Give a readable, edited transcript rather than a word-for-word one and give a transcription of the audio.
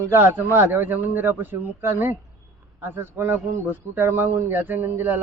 जायचं महादेवाच्या मंदिरापाशी मुक्काम आहे. असंच कोणाकडून भुसकुटार मागून घ्यायचं नंदीला.